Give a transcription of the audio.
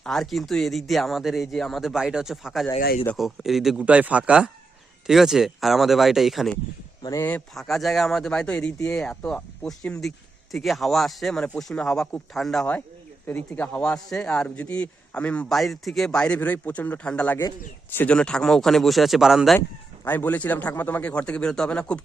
আর কিন্তু এদিক দিয়ে আমাদের এই যে আমাদের বাড়িটা হচ্ছে ফাঁকা জায়গা, এই যে দেখো এদিক দিয়ে গোটাই ফাঁকা, ঠিক আছে। আর আমাদের বাড়িটা এখানে, মানে ফাঁকা জায়গা আমাদের বাড়ি। তো এদিক দিয়ে এত পশ্চিম দিক থেকে হাওয়া আসছে, মানে পশ্চিমে হাওয়া খুব ঠান্ডা হয়, তো এদিক থেকে হাওয়া আসছে। আর যদি আমি বাইরে থেকে বাইরে বেরোই প্রচন্ড ঠান্ডা লাগে, সেজন্য ঠাকুমা ওখানে বসে আছে বারান্দায়। আমি বলেছিলাম ঠাকুমা তোমাকে ঘর থেকে বেরোতে হবে না, খুব।